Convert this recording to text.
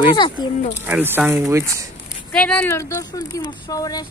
¿Qué estás haciendo? El sándwich. Quedan los dos últimos sobres.